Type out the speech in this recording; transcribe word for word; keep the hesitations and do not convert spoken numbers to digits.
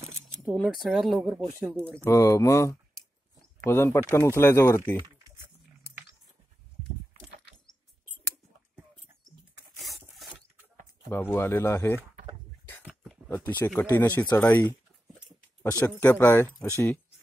तू उलट सगळ्यात लवकर पोहोचशील तू वरती. हो, मग वजन पटकन उचलायचं वरती. बाबू आलेला आहे. अतिशय कठीण अशी चढाई, अशक्यप्राय अशी.